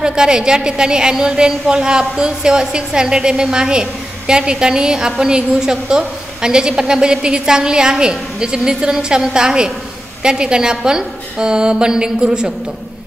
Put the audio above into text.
प्रकारे ज्या ठिकाणी ॲन्युअल रेनफॉल हा अप टू 600 mm आहे, त्या ठिकाणी आपण हे घेऊ शकतो आणि ज्याची परमिएबिलिटी ही चांगली आहे, ज्याची निचरण क्षमता आहे, त्या ठिकाणी आपण बंडिंग करू शकतो.